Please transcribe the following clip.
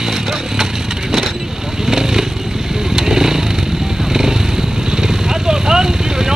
あと34。